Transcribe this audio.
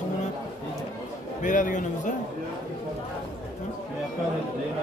Buni beradiganimiz.